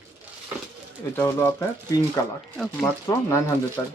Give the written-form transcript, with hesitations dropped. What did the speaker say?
এটা হলো আপনার পিঙ্ক কালার, মাত্র 900 টাকা।